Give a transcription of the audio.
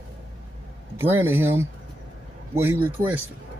granted him what he requested.